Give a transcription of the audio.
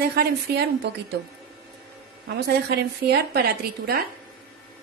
Dejar enfriar un poquito. Vamos a dejar enfriar para triturar.